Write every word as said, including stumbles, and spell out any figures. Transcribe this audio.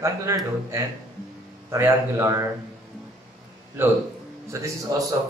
Rectangular load and triangular load. So this is also